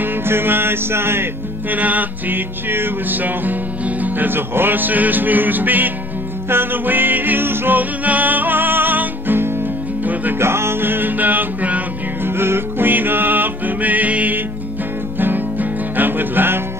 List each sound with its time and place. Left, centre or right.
0.0 s music: right
1.7 s music: right
8.0 s music: right
10.4 s music: right
12.4 s music: right
15.1 s music: right